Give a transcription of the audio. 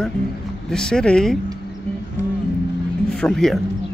The city from here.